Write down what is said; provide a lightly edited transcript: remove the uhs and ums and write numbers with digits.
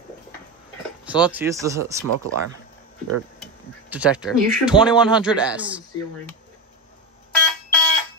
So let's use the smoke alarm or detector. You should 2100S. Ceiling.